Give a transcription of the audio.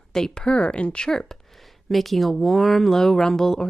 They purr and chirp, making a warm, low rumble or